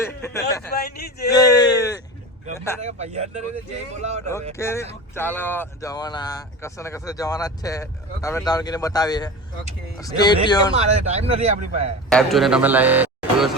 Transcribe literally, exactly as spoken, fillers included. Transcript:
Okay, ચાલો જવાના, કશે ને કશે જવાના જ છે. તમને ટાઉન બતાવીએ. Stay tune. મારે ટાઈમ નથી આપણી પાસે. એપ જોઈને તમે લાઈ.